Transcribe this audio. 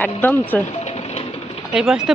একদম এই পাশটা।